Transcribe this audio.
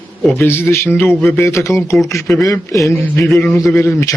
O bezi de şimdi o bebeğe takalım, korkunç bebeğe. En biberonu da verelim içeride.